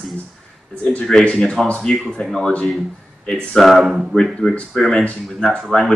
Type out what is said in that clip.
It's integrating autonomous vehicle technology. We're experimenting with natural language.